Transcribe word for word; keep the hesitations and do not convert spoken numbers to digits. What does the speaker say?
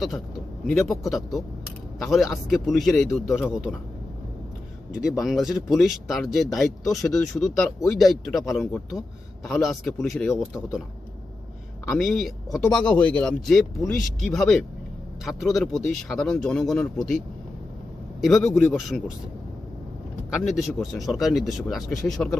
থাকতো, নিরপেক্ষ থাকতো, তাহলে আজকে পুলিশের এই দুর্দশা হতো না। যদি বাংলাদেশের পুলিশ তার যে দায়িত্ব সে যদি শুধু তার ওই দায়িত্বটা পালন করতো, তাহলে আজকে পুলিশের এই অবস্থা হতো না। আমি হতবাগা হয়ে গেলাম যে পুলিশ কিভাবে ছাত্রদের প্রতি, সাধারণ জনগণের প্রতি এভাবে গুলিবর্ষণ করছে। কার নির্দেশে করছেন? সরকারের নির্দেশে করছে। আজকে সেই সরকার।